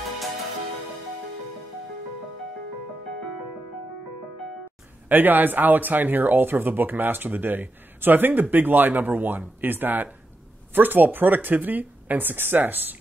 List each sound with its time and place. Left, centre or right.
5.0 s speech: right